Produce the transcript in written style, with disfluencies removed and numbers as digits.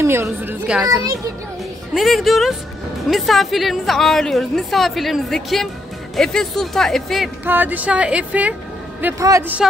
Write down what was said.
Demiyoruz Rüzgar'cığım. Nereye gidiyoruz? Misafirlerimizi ağırlıyoruz. Misafirlerimiz de kim? Efe Sultan, Efe Padişah Efe ve Padişah.